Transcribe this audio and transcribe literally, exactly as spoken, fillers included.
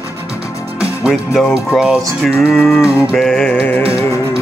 With no cross to bear.